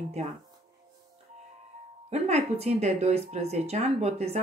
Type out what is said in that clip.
În mai puțin de 12 ani, Botezatu.